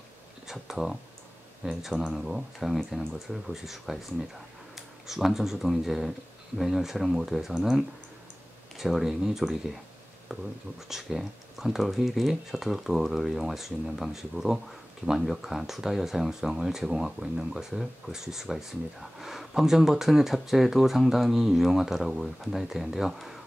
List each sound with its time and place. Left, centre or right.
0.5 s a sound: centre
1.6 s speech: centre
10.9 s speech: centre